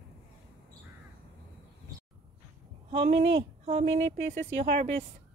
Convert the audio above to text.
How many pieces you harvest?